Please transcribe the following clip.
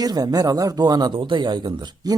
ve meralar Doğu Anadolu'da yaygındır. Yine